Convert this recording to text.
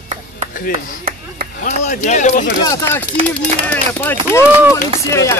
Хрень. Молодец, ребята, активнее! Поддержим Алексея!